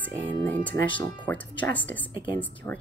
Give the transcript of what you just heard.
In the International Court of Justice against your